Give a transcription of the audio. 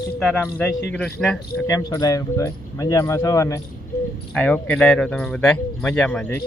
સીતારામ, જય શ્રી કૃષ્ણ. તો કેમ છો ડાયરો? બધા મજામાં છો? અને I hope કે ડાયરો તમે બધા મજામાં જઈશ.